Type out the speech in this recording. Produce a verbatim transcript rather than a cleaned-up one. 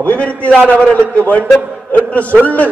அபிவிருத்தி தான் அவர்களுக்கு வேண்டும் என்று சொல்லு.